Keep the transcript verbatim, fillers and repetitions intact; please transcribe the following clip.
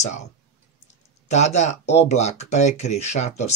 Tada oblak prekri šator.